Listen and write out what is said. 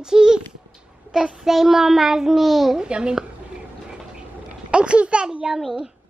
She's the same mom as me. Yummy. And she said yummy.